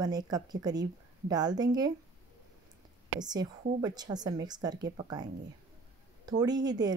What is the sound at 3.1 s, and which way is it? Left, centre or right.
Speech, centre.